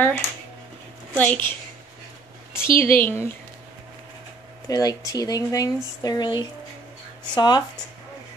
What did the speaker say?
Like teething. They're like teething things. They're really soft.